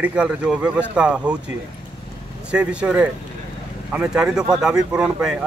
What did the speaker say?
ମେଡ଼ିକାଲରେ ଯେଉଁ ଅବ୍ୟବସ୍ଥା ହେଉଛି, ସେ ବିଷୟରେ ଆମେ ଚାରି ଦଫା ଦାବି ପୂରଣ ପାଇଁ।